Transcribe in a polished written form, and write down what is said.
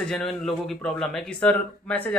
Genuine लोगों की problem है कि सर मैसेज।